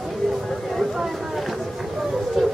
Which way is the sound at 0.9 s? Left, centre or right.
Centre.